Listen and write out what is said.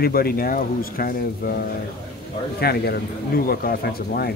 Anybody now who's kind of got a new look offensive line.